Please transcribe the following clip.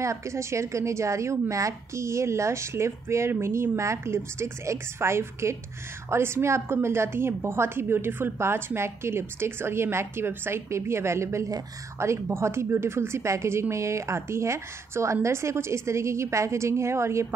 मैं आपके साथ शेयर करने जा रही हूँ मैक की ये Lush Lipwear mini MAC lipsticks X5 kit, और इसमें आपको मिल जाती हैं बहुत ही ब्यूटीफुल 5 मैक की लिपस्टिक्स, और ये मैक की वेबसाइट पे भी अवेलेबल है और एक बहुत ही ब्यूटीफुल सी पैकेजिंग में ये आती है। सो अंदर से कुछ इस तरीके की पैकेजिंग है और ये।